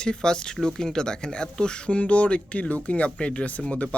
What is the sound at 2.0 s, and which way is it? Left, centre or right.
Speech, left.